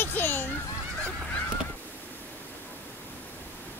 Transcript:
Chicken.